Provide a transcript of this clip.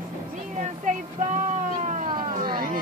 Mira, Ceiba.